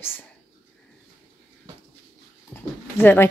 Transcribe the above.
Is it like